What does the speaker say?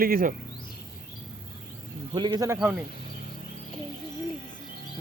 গেছো? ভুলে গেছো না খাওনি? খেয়েছি, ভুলে গেছি।